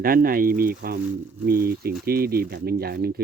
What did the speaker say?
ด้านในมีสิ่งที่ดีแบบหนึ่งอย่างหนึ่งคือ